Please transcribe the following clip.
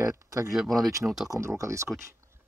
takže ona většinou ta kontrolka vyskočí.